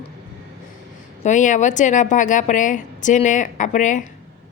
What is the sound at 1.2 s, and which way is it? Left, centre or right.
A woman's voice, left.